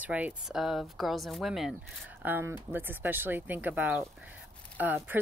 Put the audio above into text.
Rights of girls and women. Let's especially think about